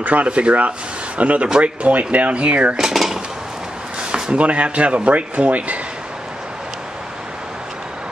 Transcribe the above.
I'm trying to figure out another break point down here. I'm going to have to have a break point.